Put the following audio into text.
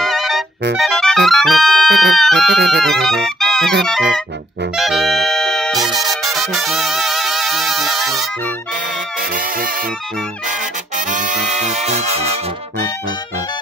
(no speech)